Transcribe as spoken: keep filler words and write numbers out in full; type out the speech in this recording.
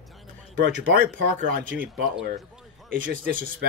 Bro, Jabari Parker on Jimmy Butler is just disrespectful.